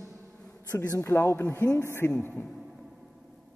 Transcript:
Zu diesem Glauben hinfinden.